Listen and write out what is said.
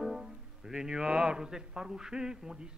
Les nuages effarouchés ont disparu.